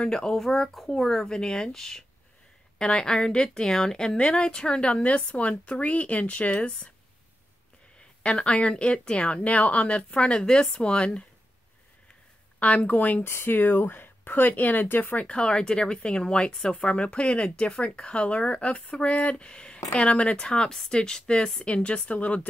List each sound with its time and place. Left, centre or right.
0.0 s a woman's voice: centre
8.2 s a woman's voice: left
12.5 s speech: left
13.3 s speech: left
15.2 s a woman's voice: centre
21.6 s a woman's voice: left